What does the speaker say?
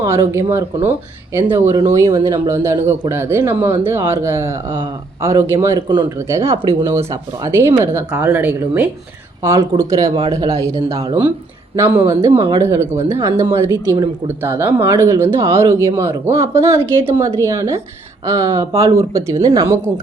ஆரோக்கியமாக இருக்கணும். எந்த ஒரு நோயும் வந்து நம்மளை வந்து அணுகக்கூடாது. நம்ம வந்து ஆரோக்கியமாக இருக்கணுன்றதுக்காக அப்படி உணவு சாப்பிட்றோம். அதே மாதிரி தான் கால்நடைகளுமே பால் கொடுக்குற மாடுகளாக இருந்தாலும் நாம் வந்து மாடுகளுக்கு வந்து அந்த மாதிரி தீவனம் கொடுத்தா தான் மாடுகள் வந்து ஆரோக்கியமாக இருக்கும். அப்போ தான் அதுக்கேற்ற மாதிரியான பால் உற்பத்தி வந்து நமக்கும்.